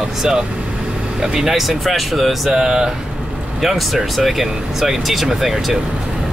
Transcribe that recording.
So gotta be nice and fresh for those youngsters so I can teach them a thing or two.